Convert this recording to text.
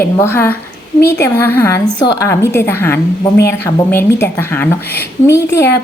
เห็นบ่คะมีแต่ทหารบ่แม่นค่ะบ่แม่นมีแต่ทหารเนาะมีแต่